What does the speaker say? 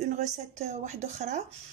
Une recette واحدة أخرى.